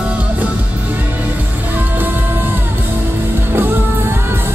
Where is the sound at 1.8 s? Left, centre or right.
Right.